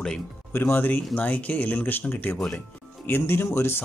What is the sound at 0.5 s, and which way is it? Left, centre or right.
Speech, left.